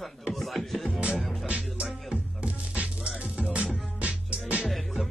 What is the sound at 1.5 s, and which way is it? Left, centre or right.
Music, right.